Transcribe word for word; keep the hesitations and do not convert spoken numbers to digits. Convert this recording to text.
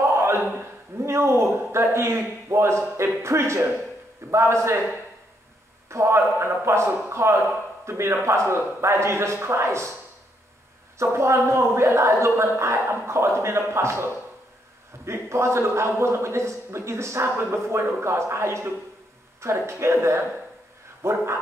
Paul knew that he was a preacher. The Bible said Paul, an apostle, called to be an apostle by Jesus Christ. So Paul now realized, look, man, I am called to be an apostle. Paul said, look, I wasn't with, this, with these disciples before, you know, because I used to try to kill them. But I,